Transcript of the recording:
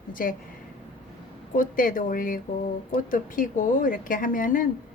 이제 꽃대도 올리고 꽃도 피고 이렇게 하면은.